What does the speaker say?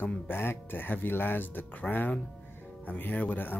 Welcome back to Heavy Lies the Crown. I'm here with an